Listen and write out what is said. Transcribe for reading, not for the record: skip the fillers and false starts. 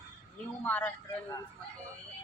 New Maharashtra न्यूजमध्ये.